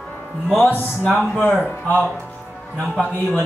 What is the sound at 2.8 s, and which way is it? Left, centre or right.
Speech, centre.